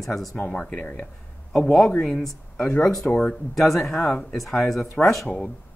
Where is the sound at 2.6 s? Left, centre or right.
Left.